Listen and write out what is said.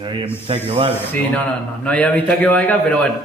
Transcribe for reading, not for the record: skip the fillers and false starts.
No hay amistad que valga. Sí, no hay amistad que valga, pero bueno.